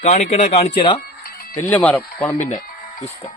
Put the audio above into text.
കാണിച്ചു തരാം. വലിയ മരം കുളമ്പിന്റെ.